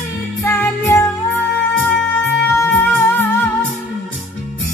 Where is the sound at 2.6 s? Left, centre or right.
Centre.